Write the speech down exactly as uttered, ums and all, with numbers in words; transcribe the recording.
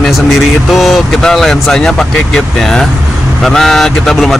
Sendiri itu kita lensanya pakai kitnya karena kita belum ada.